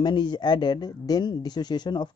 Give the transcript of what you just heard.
Mn is added, then dissociation of